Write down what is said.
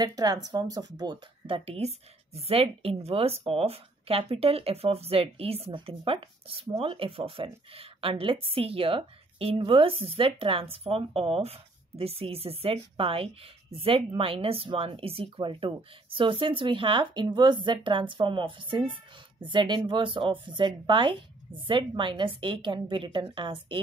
Z transforms of both, that is Z inverse of capital F of Z is nothing but small f of n. And let's see here, inverse Z transform of this is Z by Z minus 1 is equal to, so since we have inverse Z transform of, since Z inverse of Z by Z minus A can be written as A.